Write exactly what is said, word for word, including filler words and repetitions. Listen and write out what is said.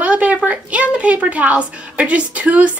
Toilet paper and the paper towels are just two